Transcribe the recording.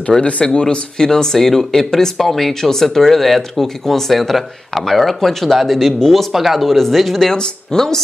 Setor de seguros, financeiro e principalmente o setor elétrico, que concentra a maior quantidade de boas pagadoras de dividendos, não